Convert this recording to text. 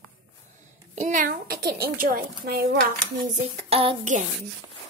And now I can enjoy my rock music again.